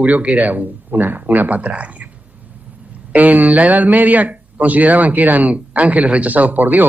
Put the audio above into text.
Descubrió que era una patraña. En la Edad Media consideraban que eran ángeles rechazados por Dios.